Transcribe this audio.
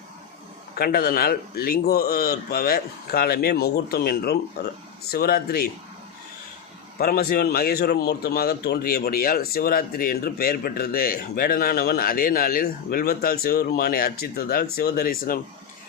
கண்டதனால் லிங்கோற்பவ காலமே முகூர்த்தம் என்றும், சிவராத்திரி பரமசிவன் மகேஸ்வர மூர்த்தமாக தோன்றியபடியால் சிவராத்திரி என்று பெயர் பெற்றது. வேடனானவன் அதே நாளில் வில்வத்தால் சிவபெருமானை அர்ச்சித்ததால் சிவதரிசனம்.